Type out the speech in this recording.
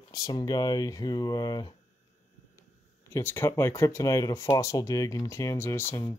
Some guy who gets cut by kryptonite at a fossil dig in Kansas and